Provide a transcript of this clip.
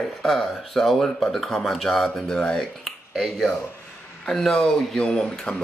So I was about to call my job and be like, hey yo, I know you don't want me to come to